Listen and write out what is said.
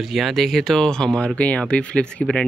यहाँ देखें तो हमारे को यहाँ पे फिलिप्स की ब्रांड।